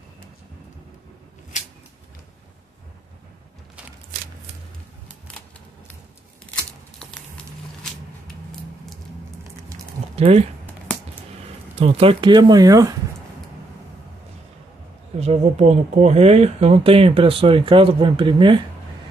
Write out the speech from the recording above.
Ok? Então tá aqui amanhã. Eu já vou pôr no correio. Eu não tenho impressora em casa, vou imprimir.